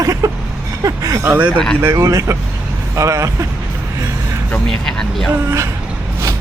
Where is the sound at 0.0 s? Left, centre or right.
Right.